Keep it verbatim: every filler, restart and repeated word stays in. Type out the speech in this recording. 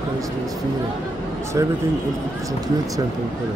Kan is met vieren. Zij meteen in het cultuurcentrum.